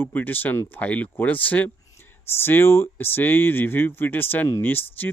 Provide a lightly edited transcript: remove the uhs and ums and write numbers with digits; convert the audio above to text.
Petition file করেছে, সেই review petition নিশ্চিত।